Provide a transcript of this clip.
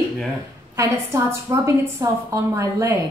Yeah. And it starts rubbing itself on my leg.